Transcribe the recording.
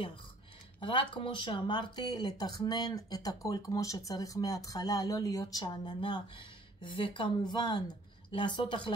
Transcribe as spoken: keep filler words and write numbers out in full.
רק כמו שאמרתי, לתכנן את הכל כמו שצריך מההתחלה, לא להיות שאננה, וכמובן לעשות החלטה.